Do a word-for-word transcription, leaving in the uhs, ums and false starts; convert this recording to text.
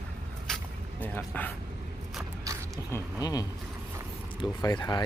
นี่ฮะ อื้อหือ ดูไฟท้าย